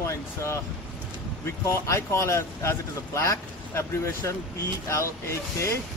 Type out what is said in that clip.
Points. I call it as it is a black abbreviation PLAK.